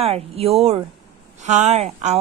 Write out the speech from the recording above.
Your, her, our.